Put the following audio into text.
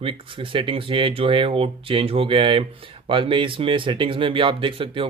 Quick settings ये जो है वो चेंज हो गया है। बाद में इसमें सेटिंग्स में भी आप देख सकते हो।